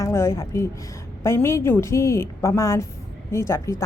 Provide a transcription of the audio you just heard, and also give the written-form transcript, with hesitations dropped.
เลยค่ะพี่ใบมีดอยู่ที่ประมาณนี่จ้ะพี่